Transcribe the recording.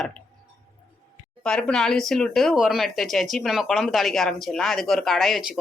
பருப்பு 4 விசில் விட்டு ஓரமாக எடுத்து வச்சாச்சு. இப்போ நம்ம குழம்பு தாளிக்க ஆரம்பிச்சிடலாம். அதுக்கு ஒரு கடாய் வச்சுக்கோ.